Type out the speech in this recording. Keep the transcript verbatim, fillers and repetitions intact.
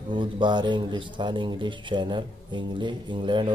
Ruth Barre, Englistan, English Channel, English England.